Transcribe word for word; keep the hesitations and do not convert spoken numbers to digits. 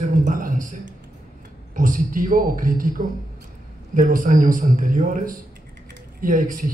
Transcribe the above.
Un balance positivo o crítico de los años anteriores y a exigir.